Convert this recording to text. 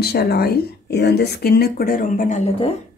Oil. இது வந்து ஸ்கின்னுக்கு கூட ரொம்ப நல்லது.